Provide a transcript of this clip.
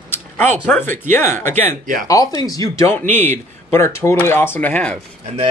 Oh, perfect. Yeah. Again, all things you don't need, but are totally awesome to have. And then.